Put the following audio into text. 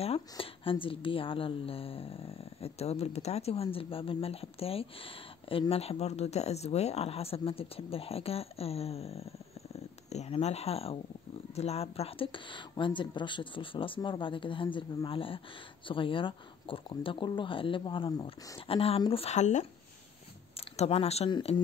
هنزل بيه على التوابل بتاعتي، وهنزل بقى بالملح بتاعي. الملح برضو ده اذواق على حسب ما انت بتحبي الحاجة، يعني مالحة أو دلعه براحتك. وهنزل برشه فلفل اسمر، وبعد كده هنزل بمعلقه صغيرة كركم. ده كله هقلبه على النار. أنا هعمله في حله طبعا عشان.